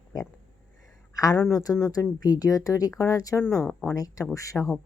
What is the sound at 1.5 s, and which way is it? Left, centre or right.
Speech, left.